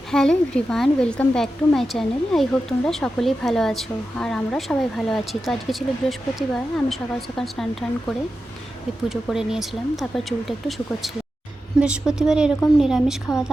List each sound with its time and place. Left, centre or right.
0.1 s speech: centre
9.0 s speech: centre